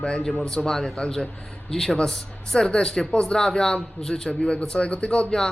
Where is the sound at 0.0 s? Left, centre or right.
Centre.